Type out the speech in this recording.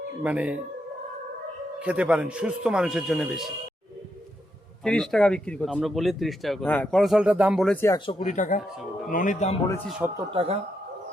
মানে খেতে পারেন, সুস্থ মানুষের জন্য বেশি। 30 টাকা বিক্রি করছি। আমরা বলি 30 টাকা করে। হ্যাঁ, করসলটার দাম বলেছি 120 টাকা, ননির দাম বলেছি 70 টাকা।